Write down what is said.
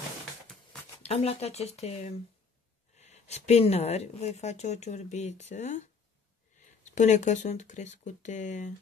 Am luat aceste spinări, voi face o ciorbiță. Spune că sunt crescute.